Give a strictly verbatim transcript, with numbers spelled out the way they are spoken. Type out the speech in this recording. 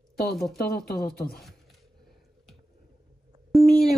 Todo, todo, todo, todo. Miren.